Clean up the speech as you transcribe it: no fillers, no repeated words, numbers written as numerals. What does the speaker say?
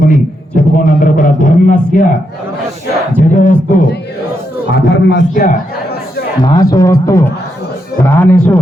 చెప్పుకోండి అందరూ కూడా. ధర్మస్య జయోస్తు, అధర్మస్య నాశోస్తు, ప్రాణిషు.